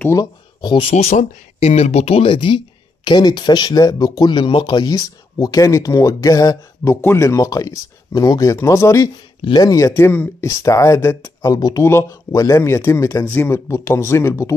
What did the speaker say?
خصوصا ان البطولة دي كانت فاشلة بكل المقاييس وكانت موجهة بكل المقاييس. من وجهة نظري لن يتم استعادة البطولة ولم يتم تنظيم البطولة.